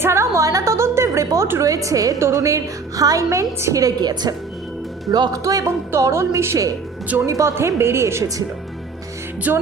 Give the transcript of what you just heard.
এছাড়াও ময়নাতদন্তের রিপোর্ট রয়েছে তরুণীর হাইমেন ছিঁড়ে গিয়েছে, রক্ত এবং তরল মিশে যোনিপথে বেরিয়ে এসেছিল।